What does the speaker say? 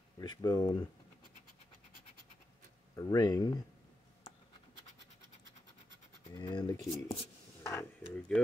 Wishbone, a ring, and a key. All right, here we go.